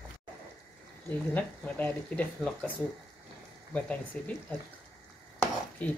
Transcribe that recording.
Léegi nag ma daal di ci def nokkasu batañse bi ak kii.